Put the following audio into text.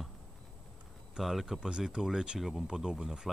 Tale, ki pa zdaj to vleče, ga bom pa dobil na.